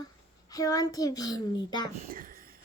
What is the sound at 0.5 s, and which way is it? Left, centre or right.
Speech, centre.